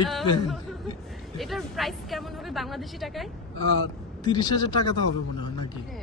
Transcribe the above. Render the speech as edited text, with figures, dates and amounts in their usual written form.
এটার প্রাইস কেমন হবে বাংলাদেশি টাকায়? 30,000 টাকা তো হবে মনে হয় নাকি?